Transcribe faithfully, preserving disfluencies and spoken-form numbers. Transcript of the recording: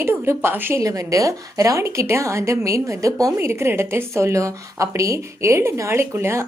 ஏதோ ஒரு பாஷையில வந்து ராணி கிட்ட அந்த மீன் வந்து பொம்மை இருக்கிற இடத்த சொல்லும். அப்படி ஏழு நாளைக்குள்ள.